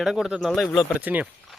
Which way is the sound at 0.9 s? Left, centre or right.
Right.